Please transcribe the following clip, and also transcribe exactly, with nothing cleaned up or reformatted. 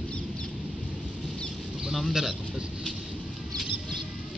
अपन अंदर है तो बस।